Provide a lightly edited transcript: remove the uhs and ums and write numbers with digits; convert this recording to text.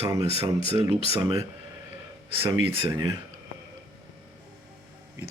Same samce lub same samice, nie? I